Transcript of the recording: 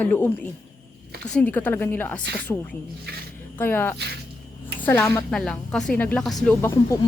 Loob eh. Kasi hindi ka talaga nila asikasuhin. Kaya, salamat na lang kasi naglakas loob akong.